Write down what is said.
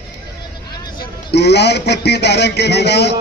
लाल पट्टी धारण केलेला.